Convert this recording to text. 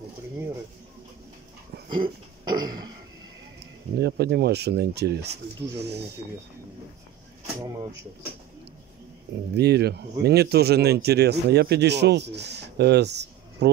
Примеры. Ну, я розумію, що не інтересно. Дуже неінтересно. З вами общатися. Вірю. Мені теж не інтересно. Я підійшов з